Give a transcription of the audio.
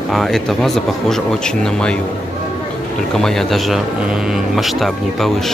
А эта ваза похожа очень на мою. Только моя даже масштабнее, повыше.